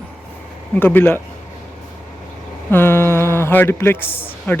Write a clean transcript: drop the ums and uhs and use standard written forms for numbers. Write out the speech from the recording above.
Yung kabila, Hardiflex.